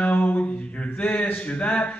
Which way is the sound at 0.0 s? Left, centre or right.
Left.